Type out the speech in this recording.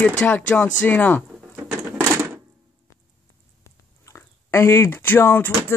Attacked John Cena. And he jumped with the